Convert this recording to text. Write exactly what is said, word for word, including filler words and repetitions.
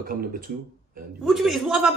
Become number two. And you What do you mean? What have I